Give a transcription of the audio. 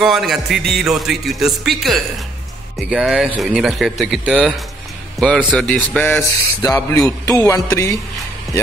Dengan 3D rotary tweeter speaker. Okay guys, so inilah kereta kita, Mercedes-Benz W213.